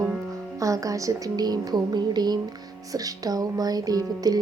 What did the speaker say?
ആകാശത്തിന്റെയും ഭൂമിയുടെയും സൃഷ്ടാവുമായ ദൈവത്തിൽ.